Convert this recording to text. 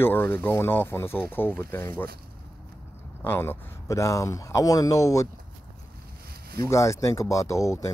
Earlier going off on this whole COVID thing, but I don't know. But I want to know what you guys think about the whole thing.